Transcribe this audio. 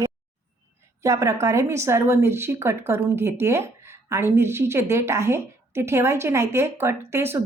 या प्रकारे मी सर्व मिरची कट करून घेते आणि मिरचीचे देठ आहे ते ठेवायचे नाही, ते कट ते सुद्धा.